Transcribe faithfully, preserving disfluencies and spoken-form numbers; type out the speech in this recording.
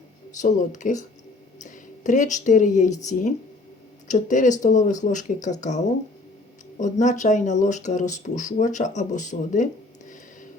Солодких, три-чотири яйці, чотири столових ложки какао, одна чайна ложка розпушувача або соди.